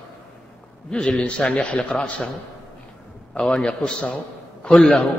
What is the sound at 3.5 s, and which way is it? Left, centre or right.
A man's voice, centre.